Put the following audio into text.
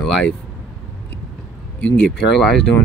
Life, you can get paralyzed doing.